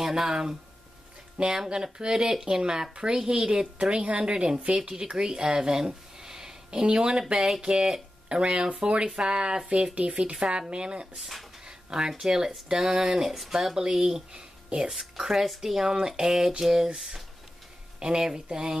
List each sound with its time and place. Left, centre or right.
0.0 s speech: centre
9.9 s speech: right
10.3 s speech: centre
11.6 s a sound: right
12.1 s speech: centre
13.3 s speech: centre
13.6 s speech: centre